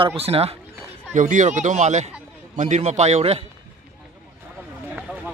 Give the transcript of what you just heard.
ꯀꯥꯔꯛꯄꯁꯤꯅ ꯌꯧꯗꯤ ꯌꯧꯔꯛꯀꯗꯧ ꯃꯥꯜꯂꯦ। ꯃꯟꯗꯤꯔ ꯃꯄꯥ ꯌꯧꯔꯦ।